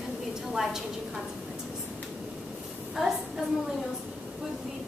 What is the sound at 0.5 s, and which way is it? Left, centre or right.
Speech, centre.